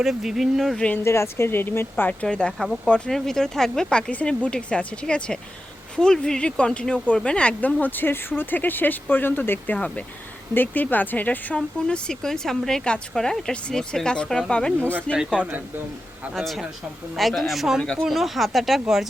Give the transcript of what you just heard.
করে বিভিন্ন রেঞ্জের আজকে রেডিমেড পার্টিওয়ার দেখাবো। কটনের ভিতরে থাকবে, পাকিস্তানি বুটিক্স আছে, ঠিক আছে। Full video continue করবেন, একদম হচ্ছে শুরু থেকে শেষ পর্যন্ত দেখতে হবে। দেখতেই পাচ্ছেন এটা সম্পূর্ণ সিকোয়েন্স আমরা কাজ করা, এটা স্লিভসে কাজ করা পাবেন, মুসলিম কটন। আচ্ছা, একদম সম্পূর্ণ হাতাটা গর্জিয়াস।